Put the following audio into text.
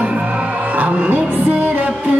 I'll mix it up.